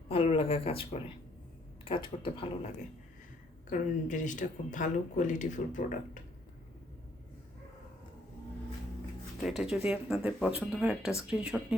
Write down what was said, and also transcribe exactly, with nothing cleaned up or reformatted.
ভালো লাগা কাজ করে, কাজ করতে ভালো লাগে, কারণ জিনিসটা খুব ভালো কোয়ালিটিফুল প্রোডাক্ট। তো এটা যদি আপনাদের পছন্দ হয়, একটা স্ক্রিনশট নিয়ে।